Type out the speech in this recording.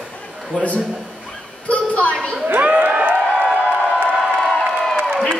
What is it? Pool party.